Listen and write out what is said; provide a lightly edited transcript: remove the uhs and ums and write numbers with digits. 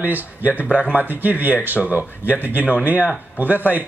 Για την πραγματική διέξοδο, για την κοινωνία που δεν θα